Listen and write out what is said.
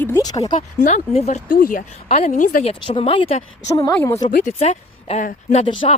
Дрібничка, яка нам не вартує. Але мені здається, що ми маємо зробити це на державу.